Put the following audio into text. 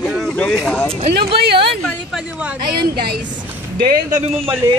Ano ba yan? Paliwanagan. Ayun guys. Hindi, ang dami mo mali.